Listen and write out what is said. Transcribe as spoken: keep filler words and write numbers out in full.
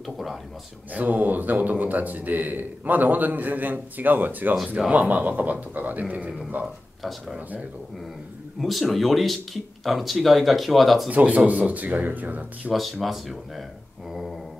ところありますよね。そうですね、男たちで、まだ本当に全然違うは違うんですけど、まあまあ若葉とかが出ててとか、確かにね。けど、うん、むしろよりきあの違いが際立つっていうそうそうそう、違いが際立つ気はしますよね。うん。